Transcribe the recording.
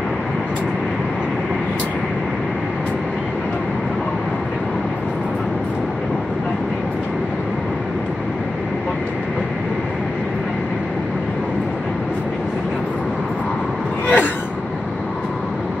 本日も新幹線をご利用くださいましてありがとうございます。